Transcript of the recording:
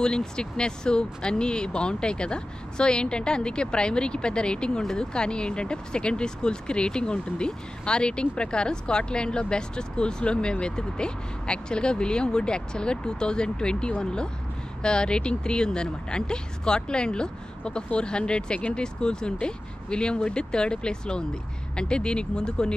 Schooling strictness అన్నీ బాగుంటాయి కదా. సో ఏంటంటే అందుకే ప్రైమరీకి పెద్ద రేటింగ్ ఉండదు, కానీ ఏంటంటే సెకండరీ స్కూల్స్కి రేటింగ్ ఉంటుంది. ఆ రేటింగ్ ప్రకారం స్కాట్లాండ్లో బెస్ట్ స్కూల్స్లో మేము వెతికితే యాక్చువల్గా విలియం వుడ్ యాక్చువల్గా 2021లో రేటింగ్ 3 ఉందన్నమాట. అంటే స్కాట్లాండ్లో ఒక 400 సెకండరీ స్కూల్స్ ఉంటే William would third ప్లేస్లో ఉంది. అంటే దీనికి ముందు కొన్ని